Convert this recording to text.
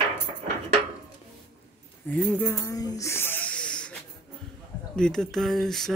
Ayan guys. Dito tayo sa